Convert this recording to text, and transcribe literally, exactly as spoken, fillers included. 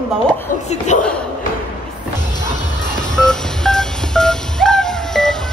나와? 어, 진짜.